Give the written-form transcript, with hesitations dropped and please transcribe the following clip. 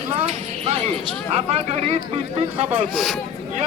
नाही, आता गडी तीन तीन सांभाळतो.